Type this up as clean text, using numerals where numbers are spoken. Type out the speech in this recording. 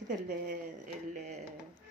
كده.